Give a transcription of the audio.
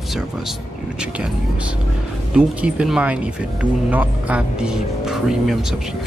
Servers which you can use. Do keep in mind, if you do not have the premium subscription.